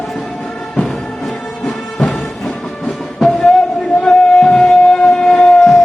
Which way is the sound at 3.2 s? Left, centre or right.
Centre.